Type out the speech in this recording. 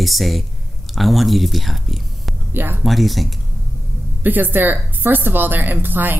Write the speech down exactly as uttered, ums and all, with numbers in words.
They say, I want you to be happy. Yeah. Why do you think? Because they're, first of all, they're implying.